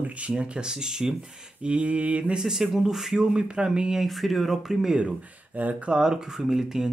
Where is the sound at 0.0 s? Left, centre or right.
Right.